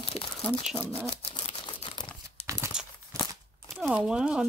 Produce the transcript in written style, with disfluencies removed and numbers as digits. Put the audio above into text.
The crunch on that. Oh wow,